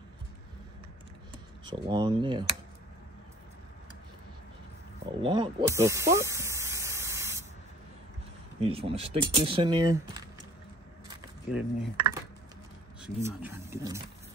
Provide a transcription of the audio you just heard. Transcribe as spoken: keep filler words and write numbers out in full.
It's a long nail. A long, what the fuck? You just wanna stick this in there. Get in there. See, you're not trying to get in there.